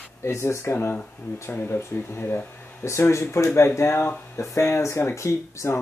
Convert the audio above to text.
It's just gonna, let me turn it up so you can hear that. As soon as you put it back down, the fan's gonna keep